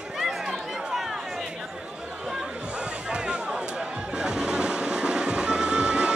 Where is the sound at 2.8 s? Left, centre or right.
Centre.